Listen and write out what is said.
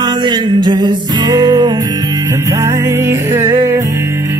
Darling, just hold my hand.